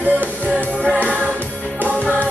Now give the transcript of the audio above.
Look around.